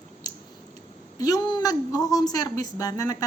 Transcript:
Yung nag-home service ba na.